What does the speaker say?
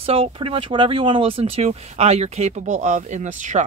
So pretty much whatever you want to listen to, you're capable of in this truck.